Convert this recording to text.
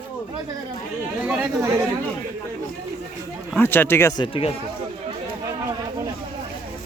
আচ্ছা, ঠিক আছে, ঠিক আছে।